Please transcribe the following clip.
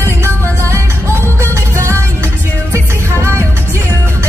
All my life, oh, got me flying with you, takes me higher with you.